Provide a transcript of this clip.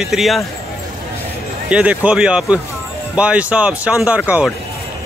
ये देखो अभी आप भाई साहब शानदार कावड़।